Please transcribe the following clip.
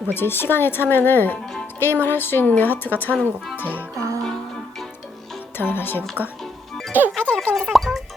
뭐지? 시간이 차면은 게임을 할 수 있는 하트가 차는 것 같아. 아. 자, 다시 해볼까?